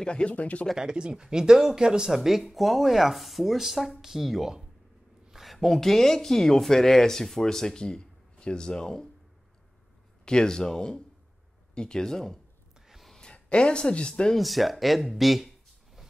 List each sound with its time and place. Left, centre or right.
0.0 s speech: left
0.7 s speech: right; by 9.1 s centre
10.2 s speech: centre
12.8 s a sound: centre
13.2 s speech: left
14.3 s speech: centre